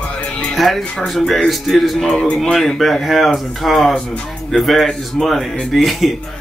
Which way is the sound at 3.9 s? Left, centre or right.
Centre.